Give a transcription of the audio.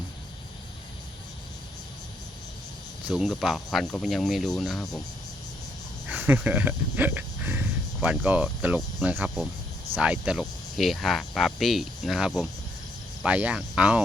สูงหรือเปล่าควันก็ยังไม่รู้นะครับผม ควันก็ตลกนะครับผม สายตลกเฮฮาปาปี้นะครับผม ปลาย่างเอา